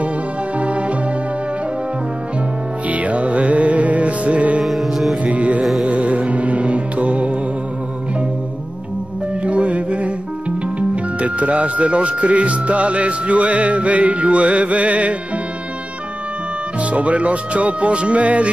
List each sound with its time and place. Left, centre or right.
0.6 s music: right
2.9 s music: right
4.6 s music: centre
5.2 s music: right
9.4 s music: right
10.8 s speech: right
16.9 s speech: right